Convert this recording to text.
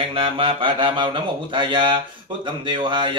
Nāma paṭhamā namo buddhāya. Buddhaṃ devāya.